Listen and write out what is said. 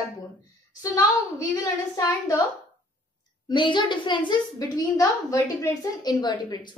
Backbone. So now we will understand the major differences between the vertebrates and invertebrates.